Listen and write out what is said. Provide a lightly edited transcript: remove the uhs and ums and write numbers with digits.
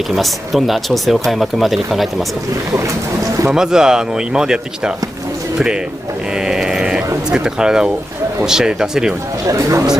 きます。どんな調整を開幕までに考えてますか？まずは今までやってきたプレー、作った体をこう試合で出せるように。